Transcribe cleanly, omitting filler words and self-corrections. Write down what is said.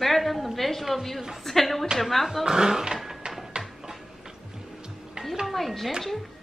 Spare them the visual of you sitting with your mouth open. You don't like ginger?